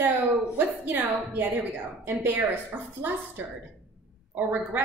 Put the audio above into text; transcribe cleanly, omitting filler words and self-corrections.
So what's, you know, yeah, there we go. Embarrassed or flustered or regret.